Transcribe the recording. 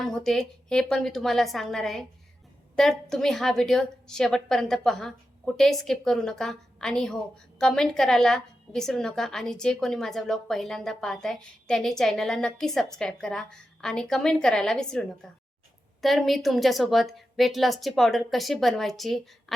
होते हे पण मी तुम्हाला सांगणार आहे. तर तुम्ही हा व्हिडिओ शेवटपर्यंत पहा, कुठेही स्किप करू नका आणि हो, कमेंट करायला विसरू नका. आणि जे कोणी माझा व्लॉग पहिल्यांदा पाहत आहे त्याने चॅनलला नक्की सबस्क्राईब करा आणि कमेंट करायला विसरू नका. तर मी तुमच्यासोबत वेट लॉसची पावडर कशी बनवायची.